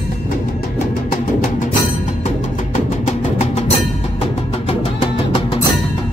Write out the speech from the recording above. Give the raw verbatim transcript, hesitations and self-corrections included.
(no speech)